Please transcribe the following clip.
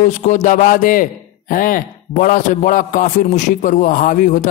उसको दबा दे, हैं, बड़ा से बड़ा काफिर मुशरिक पर वो हावी होता।